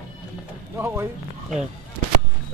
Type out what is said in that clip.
No, wait. Yeah.